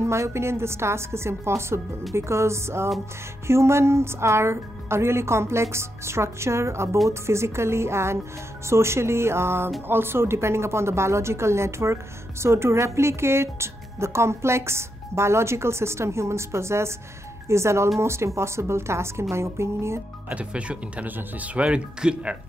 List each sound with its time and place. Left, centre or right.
0.0 s a woman's voice: right
20.2 s speech: right